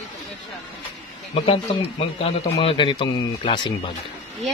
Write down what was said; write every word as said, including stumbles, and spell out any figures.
Magkano tong, magkano tong mga ganitong klaseng bag?